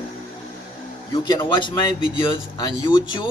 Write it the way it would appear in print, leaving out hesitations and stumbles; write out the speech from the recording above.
You can watch my videos on YouTube.